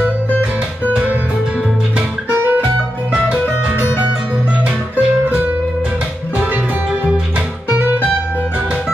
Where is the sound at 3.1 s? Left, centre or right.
Centre.